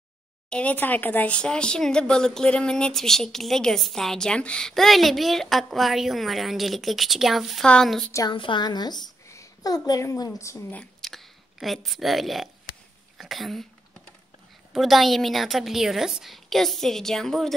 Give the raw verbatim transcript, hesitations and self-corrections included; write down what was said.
Evet arkadaşlar, şimdi balıklarımı net bir şekilde göstereceğim. Böyle bir akvaryum var öncelikle. Küçük, yani fanus, cam fanus. Balıklarım bunun içinde. Evet, böyle bakın. Buradan yemini atabiliyoruz. Göstereceğim. Burada.